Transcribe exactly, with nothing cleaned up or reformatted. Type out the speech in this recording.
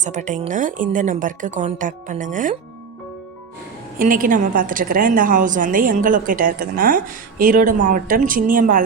ஆசைப்பட்டீங்கன்னா இந்த நம்பருக்கு காண்டாக்ட் பண்ணுங்கள். இன்றைக்கி நம்ம பார்த்துட்ருக்கிற இந்த ஹவுஸ் வந்து எங்கே லொக்கேட்டாக இருக்குதுன்னா, ஈரோடு மாவட்டம் சின்னியம்பாளையம்.